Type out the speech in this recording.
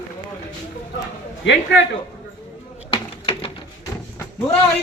ಎಂಟು ರೇಟು. 100.